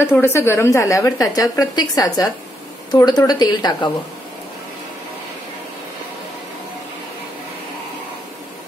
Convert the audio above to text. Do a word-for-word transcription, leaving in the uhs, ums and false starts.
थोडंसं गरम झाल्यावर त्याच्यात प्रत्येक साच्यात थोडं थोडं तेल टाकावं.